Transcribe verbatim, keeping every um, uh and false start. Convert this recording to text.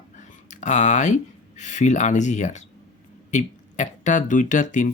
I feel uneasy here. এই একটা, দুইটা, তিনটা।